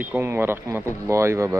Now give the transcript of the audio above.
वरहमतुल्लाहि।